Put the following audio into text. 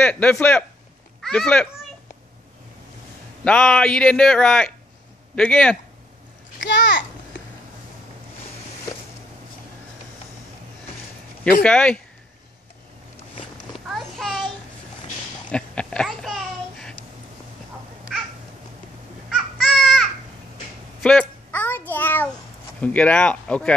It. Do flip. Do flip. No, you didn't do it right. Do again. Good. You okay? Okay. Okay. Flip. Oh, no. Get out. Okay.